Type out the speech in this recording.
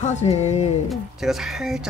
하지. 제가 살짝.